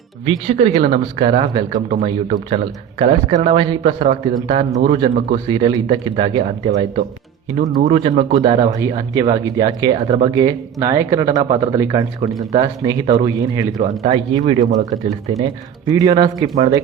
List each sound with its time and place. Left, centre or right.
0.3 s speech: right
15.9 s speech: centre